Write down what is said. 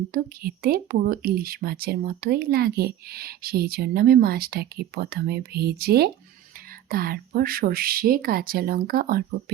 কিন্তু খেতে পুরো ইলিশ মাছের মতোই লাগে। সেই জন্য আমি মাছটাকে প্রথমে ভেজে তারপর সর্ষে, কাঁচা লঙ্কা, অল্প।